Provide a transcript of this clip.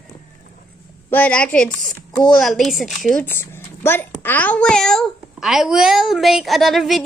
But actually, it's cool. At least it shoots. But I will make another video.